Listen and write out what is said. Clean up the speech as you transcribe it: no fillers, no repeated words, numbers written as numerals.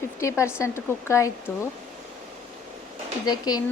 50% cook ಆಯಿತು. ಇದಕ್ಕೆ ಇನ್ನು.